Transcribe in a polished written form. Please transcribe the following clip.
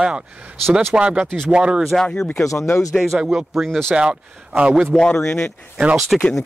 Out. So that's why I've got these waterers out here, because on those days I will bring this out with water in it, and I'll stick it in the